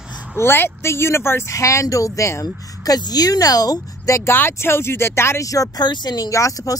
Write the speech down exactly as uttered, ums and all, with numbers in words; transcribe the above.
Let the universe handle them, 'cause you know that God tells you that that is your person and y'all supposed